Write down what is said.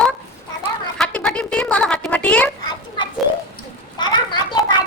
হাট্টিমা team team বলো, হাট্টিমা team. তারা মাঠে।